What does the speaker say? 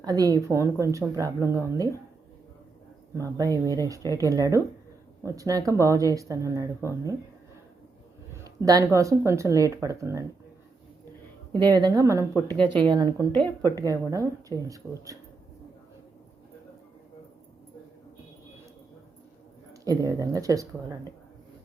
అది ఫోన్ కొంచెం ప్రాబ్లంగా ఉంది. మా అబ్బాయి వేరే స్టేట్ వెళ్ళాడు, వచ్చినాక బాగు చేయిస్తానన్నాడు ఫోన్ని. దానికోసం కొంచెం లేట్ పడుతుందండి. ఇదే విధంగా మనం పొట్టిగా చేయాలనుకుంటే పొట్టిగా కూడా చేయించుకోవచ్చు. ఇదే విధంగా చేసుకోవాలండి.